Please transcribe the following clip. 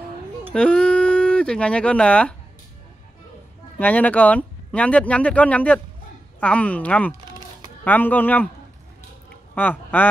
អឺចងាញ់ហើយកូនណាងាញ់ណាកូនញ៉ាំទៀតញ៉ាំទៀតកូនញ៉ាំទៀតអាំងំងំកូនងំ។